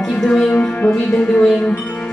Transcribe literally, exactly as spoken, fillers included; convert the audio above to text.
Keep doing what we've been doing.